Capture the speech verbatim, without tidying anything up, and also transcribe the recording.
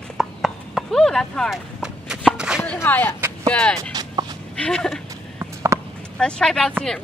Whew, that's hard. Really high up. Good. Let's try bouncing it.